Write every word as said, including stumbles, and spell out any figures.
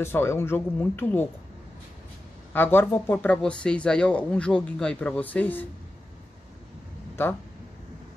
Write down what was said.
Pessoal, é um jogo muito louco. Agora eu vou pôr pra vocês aí, ó, um joguinho aí pra vocês. Tá?